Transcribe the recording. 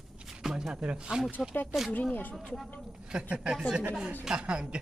আম্মু, ছোট্ট একটা ঝুড়ি নিয়ে আসো, ছোট্ট ছোট্ট একটা ঝুড়ি নিয়ে আসো।